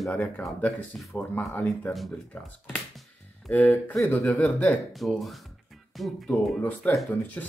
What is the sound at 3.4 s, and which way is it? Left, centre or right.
Speech, left.